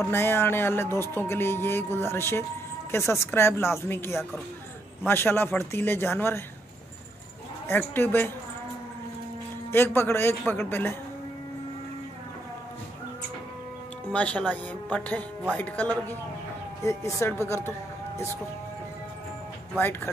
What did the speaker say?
और नए आने वाले दोस्तों के लिए यही गुजारिश है कि सब्सक्राइब लाजमी किया करो। माशाल्लाह फुर्तीले जानवर है, एक्टिव है। एक पकड़, एक पकड़ पहले। माशाल्लाह ये पट है वाइट कलर की, इस साइड पे कर दो इसको, वाइट।